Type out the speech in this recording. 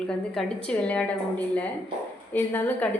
வந்து கடித்து விளையாட முடியல, இருந்தாலும்.